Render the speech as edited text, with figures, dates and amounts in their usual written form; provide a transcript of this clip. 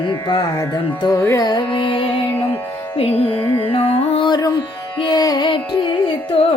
பாதம் தொழ வேணும் விண்ணோரும் ஏற்றி.